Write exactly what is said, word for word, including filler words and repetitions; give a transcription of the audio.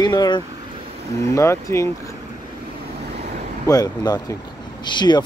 Cleaner, nothing, well, nothing. She a